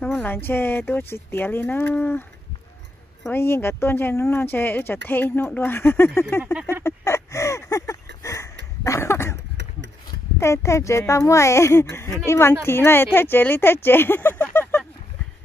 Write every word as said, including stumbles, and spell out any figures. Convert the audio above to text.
Nó mà làm chơi tôi chỉ tiền đi nó với những cái tuần chơi nó nó chơi ở chỗ thế nó đua thế thế chế tao mua ý mình thì này thế chế đi thế chế.